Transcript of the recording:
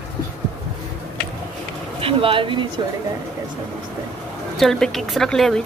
तलवार भी नहीं छोड़ेगा, कैसा दोस्त है। चल पिकेक्स रख ले अभी।